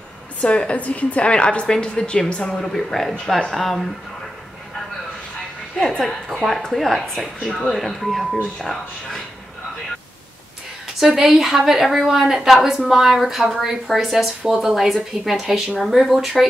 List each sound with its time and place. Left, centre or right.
0.4 s a woman's voice: left
2.5 s a woman's voice: centre
5.8 s a woman's voice: centre
11.0 s a woman's voice: centre